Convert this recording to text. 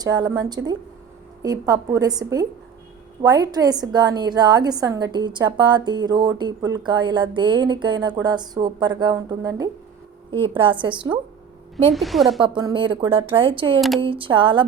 చాలా మంచిది. ఈ పప్పు recipe white rice కానీ, రాగి సంగటి, చపాతీ, రోటీ, పుల్కా ఇలా దేనికైనా కూడా సూపర్గా ఉంటుందండి. ఈ ప్రాసెస్లో మెంతికూర పప్పును మీరు కూడా ట్రై చేయండి, చాలా.